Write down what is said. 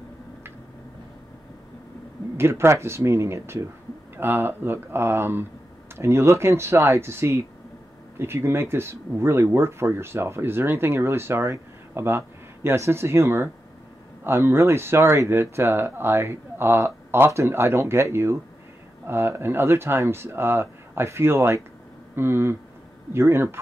Get a practice meaning it too. Look, and you look inside to see if you can make this really work for yourself. Is there anything you're really sorry about? Yeah, sense of humor. I'm really sorry that I often I don't get you. And other times I feel like you're inappropriate.